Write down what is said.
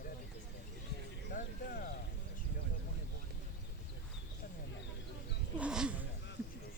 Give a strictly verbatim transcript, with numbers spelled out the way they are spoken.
Да, да.